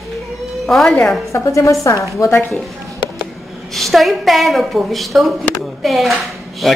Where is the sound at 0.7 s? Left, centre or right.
Centre.